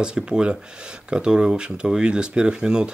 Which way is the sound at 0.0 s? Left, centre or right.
Centre.